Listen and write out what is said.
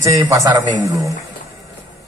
Pasar Minggu.